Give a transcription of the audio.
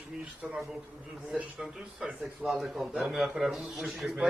Zmienisz scenę albo wyłączysz ten, to jest save. Seksualny content. No my akurat szybkie Musisz mi zmieniamy.